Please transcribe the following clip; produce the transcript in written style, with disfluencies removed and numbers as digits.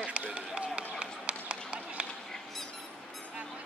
Später.